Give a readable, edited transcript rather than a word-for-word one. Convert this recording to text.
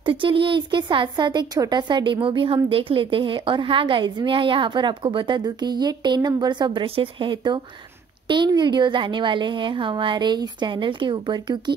तो चलिए इसके साथ साथ एक छोटा सा डेमो भी हम देख लेते हैं। और हाँ गाइज, मैं यहाँ पर आपको बता दूं कि ये 10 numbers of brushes है, तो 10 वीडियोस आने वाले हैं हमारे इस चैनल के ऊपर, क्योंकि।